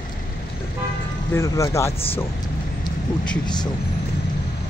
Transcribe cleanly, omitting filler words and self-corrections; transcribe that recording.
Del ragazzo ucciso.